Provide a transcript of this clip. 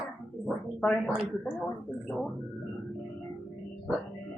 Para hindi maipit. Ay, oh, ito, oh.